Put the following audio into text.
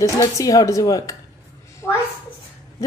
Let's see how does it work. What?